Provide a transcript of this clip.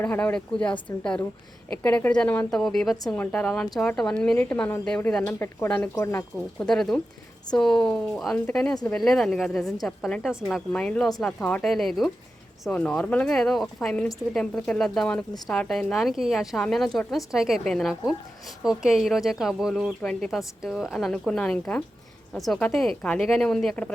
హడావుడి ఎక్కువ చేస్తుంటారు, ఎక్కడెక్కడ జనం అంతా ఓ బీభత్సంగా ఉంటారు. అలాంటి చోట 1 మినిట్ మనం దేవుడికి దండం పెట్టుకోవడానికి కూడా నాకు కుదరదు. సో అందుకని అసలు వెళ్ళేదాన్ని కాదు నిజం చెప్పాలంటే. అసలు నాకు మైండ్లో అసలు ఆ థాటే లేదు. సో నార్మల్గా ఏదో ఒక 5 మినిట్స్కి టెంపుల్కి వెళ్ళొద్దాం అనుకుని స్టార్ట్ అయిన దానికి ఆ షామియానా చూడటమే స్ట్రైక్ అయిపోయింది నాకు. ఓకే ఈరోజే కాబోలు 21st అని అనుకున్నాను ఇంకా. సో కాకపోతే ఖాళీగానే ఉంది అక్కడ.